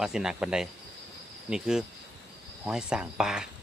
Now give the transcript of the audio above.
ว่าสิหนักปานใด นี่คือหอยสร้างป่า